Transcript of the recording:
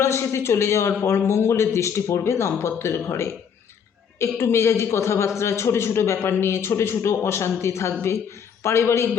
রাশিতে চলে যাওয়ার পর মঙ্গলের দৃষ্টি পড়বে দাম্পত্যের ঘরে। একটু মেজাজি কথাবার্তা, ছোট ছোট ব্যাপার নিয়ে ছোট ছোট অশান্তি থাকবে। পারিবারিক।